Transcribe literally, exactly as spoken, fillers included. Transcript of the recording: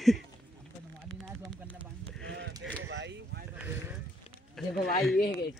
देखो भाई ये।